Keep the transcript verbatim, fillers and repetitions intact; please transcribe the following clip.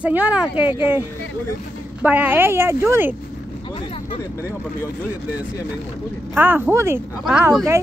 Señora, que, que... Vaya ella, Judith. Judith, Judith me dijo, porque yo Judith le decía, me dijo Judith. Ah, Judith. Ah, ok.